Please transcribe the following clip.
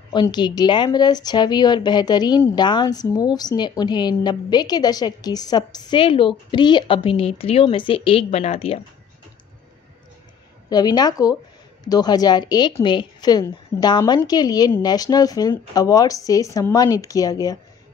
उनकी ग्लैमरस छवि और बेहतरीन डांस मूव्स ने उन्हें 90 के दशक की सबसे लोकप्रिय अभिनेत्रियों में से एक बना दिया। रवीना को 2001 में फिल्म दामन के लिए national film award से सम्मानित किया गया।